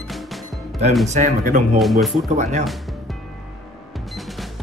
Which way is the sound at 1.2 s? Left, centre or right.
Right.